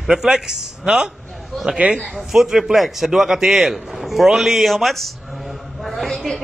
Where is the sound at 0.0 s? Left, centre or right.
Centre.